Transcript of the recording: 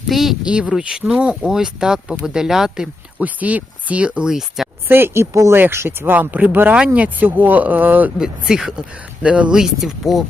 І вручну ось так повидаляти усі ці листя. Це і полегшить вам прибирання цих листів по